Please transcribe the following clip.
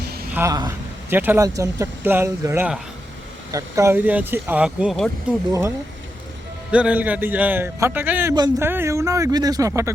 હા, જેઠાલાલ ચમચકલાલ ગળા કાકા આવી રહ્યા છે. આગો હટ તું ડોહા. જે રેલગાડી જાય, ફાટક અહીંયા બંધ થાય, એવું ના હોય કે વિદેશમાં ફાટક.